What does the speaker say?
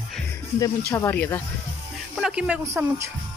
De mucha variedad. Bueno, aquí me gusta mucho.